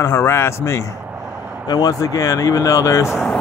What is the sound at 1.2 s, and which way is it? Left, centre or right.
Vehicle, centre.